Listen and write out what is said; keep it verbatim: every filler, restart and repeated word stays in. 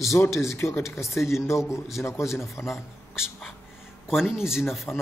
Zote zikiwa katika stage ndogo zinakuwa zinafanana. Kwa nini zinafanana?